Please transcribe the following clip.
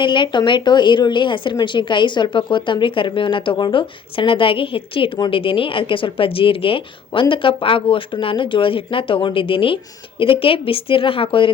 ಇಲ್ಲೇ ಟೊಮೆಟೊ, ಈರುಳ್ಳಿ, ಹಸಿರು ಮೆಣಸಿನ್ಕಾಯಿ, ಸ್ವಲ್ಪ ಕೊತ್ತಂಬರಿ, ಕರಿಬೇವನ್ನ ತೊಗೊಂಡು ಸಣ್ಣದಾಗಿ ಹೆಚ್ಚಿ ಇಟ್ಕೊಂಡಿದ್ದೀನಿ. ಅದಕ್ಕೆ ಸ್ವಲ್ಪ ಜೀರಿಗೆ, 1 ಕಪ್ ಆಗುವಷ್ಟು ನಾನು ಜೋಳದ ಹಿಟ್ಟನ್ನ ತೊಗೊಂಡಿದ್ದೀನಿ. ಇದಕ್ಕೆ ಬಿಸಿನೀರನ್ನ ಹಾಕೋದ್ರಿಂದ.